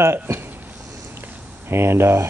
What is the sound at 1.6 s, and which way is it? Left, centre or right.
Speech, right.